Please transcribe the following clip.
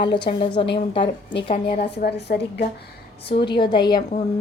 ఆలోచనలతోనే ఉంటారు. ఈ కన్యారాశి వారు సరిగ్గా సూర్యోదయం.